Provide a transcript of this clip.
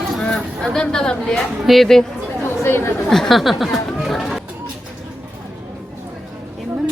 അതെന്താ? ഏത്?